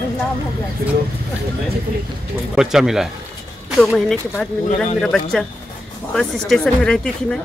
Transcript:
बच्चा मिला है। 2 महीने के बाद में मिला मेरा बच्चा। बस स्टेशन में रहती थी मैं।